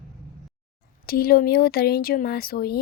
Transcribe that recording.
ဒီလိုမျိုးသီတင်းကျွတ်မှာဆိုရ